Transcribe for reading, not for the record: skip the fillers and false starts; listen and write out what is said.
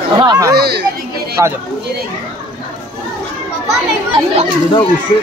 हाँ हाँ, आ जाओ। बेटा उससे।